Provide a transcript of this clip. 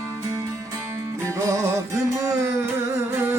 Bir bakımı.